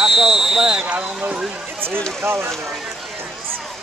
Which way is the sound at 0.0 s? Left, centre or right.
Centre.